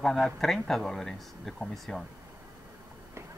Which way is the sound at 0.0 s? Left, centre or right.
Centre.